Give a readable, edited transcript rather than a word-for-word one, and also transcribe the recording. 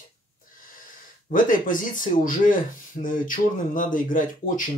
В этой позиции уже черным надо играть очень.